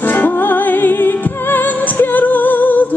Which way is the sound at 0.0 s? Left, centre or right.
Left.